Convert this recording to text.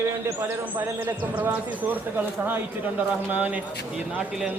വേണ്ടി പലരും പല നിലക്കും പ്രവാസി സുഹൃത്തുക്കൾ സഹായിച്ചിട്ടുണ്ട് റഹ്മാനെ. ഈ നാട്ടിലെ.